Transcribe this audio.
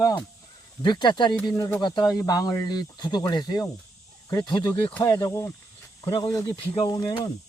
넉자짜리 비누로 갖다가 이 망을 두둑을 했어요. 그래 두둑이 커야 되고, 그러고 여기 비가 오면은.